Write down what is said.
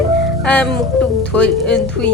মুখ টুক ধুই।